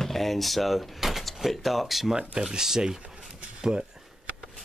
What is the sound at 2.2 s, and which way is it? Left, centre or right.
Speech, right.